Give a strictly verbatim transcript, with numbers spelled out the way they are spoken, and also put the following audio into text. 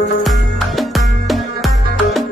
(no speech)